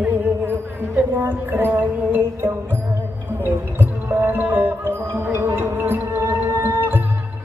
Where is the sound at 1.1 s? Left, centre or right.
Right.